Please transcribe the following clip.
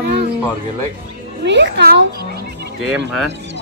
Bò cái lake. Biết không? Kem hả?